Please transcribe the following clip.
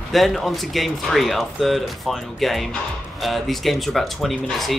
Then on to game 3, our third and final game. These games are about 20 minutes each.